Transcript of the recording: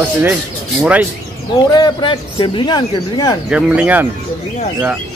Terus ini murai. Murai prek gemblingan, gemblingan. Gemblingan. Gemblingan. Ya.